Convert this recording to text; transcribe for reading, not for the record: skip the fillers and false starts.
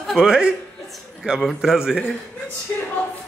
Foi? Acabamos de trazer. Mentiroso.